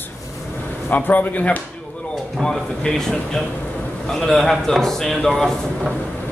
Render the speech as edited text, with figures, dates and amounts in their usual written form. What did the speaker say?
I'm probably gonna have to do a little modification. Yep. I'm gonna have to sand off.